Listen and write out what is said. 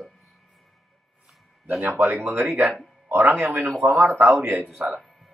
Dan yang paling mengerikan, orang yang minum khamar tahu dia itu salah.